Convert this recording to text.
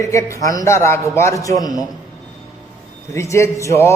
শরীরকে ঠান্ডা রাখবার জন্য ফ্রিজের জল।